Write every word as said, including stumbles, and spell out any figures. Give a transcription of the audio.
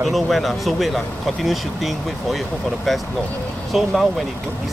Don't know when, uh, so wait lah, continue shooting, wait for it, hope for the best. No. So now when it go,